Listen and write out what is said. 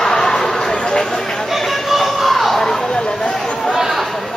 Marisela le da.